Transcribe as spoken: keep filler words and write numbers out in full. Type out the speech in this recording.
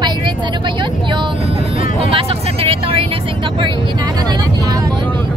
Pirates, ano ba yun? Yung pumasok sa territory ng Singapore, inaano nila, hinabol.